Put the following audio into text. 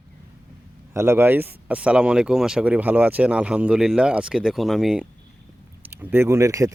Hello guys, আসসালামু আলাইকুম। আশা করি ভালো আছেন। আলহামদুলিল্লাহ। আজকে দেখুন আমি বেগুনের ক্ষেতে।